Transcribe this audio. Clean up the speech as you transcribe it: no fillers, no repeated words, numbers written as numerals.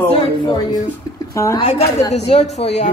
Dessert for you. Huh? I got the dessert for you.